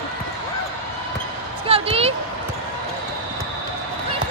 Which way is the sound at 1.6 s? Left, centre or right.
Centre.